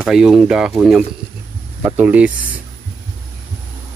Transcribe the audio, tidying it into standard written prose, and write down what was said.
Saka yung dahon niya patulis.